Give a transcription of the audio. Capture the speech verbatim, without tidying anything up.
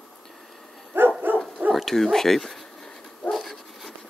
Or tube shape.